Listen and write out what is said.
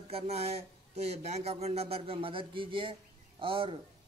करना है तो ये bank account number पे मदद कीजिए और।